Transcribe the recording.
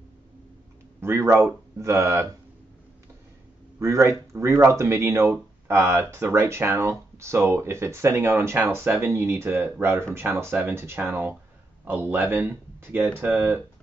Reroute the MIDI note to the right channel. So if it's sending out on channel 7, you need to route it from channel 7 to channel 11 to get it to